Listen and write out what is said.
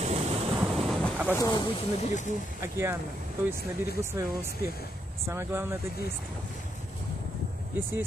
А потом вы будете на берегу океана, то есть на берегу своего успеха. Самое главное – это действие. Если есть